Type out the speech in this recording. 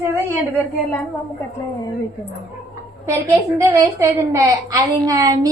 ఏంటి పెరికేయాలని మా అమ్మకి అట్లే పెట్టింది. పెరికేసింటే వేస్ట్ అవుతుండే అది. ఇంకా.